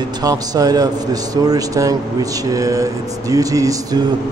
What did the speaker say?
The top side of the storage tank, which its duty is to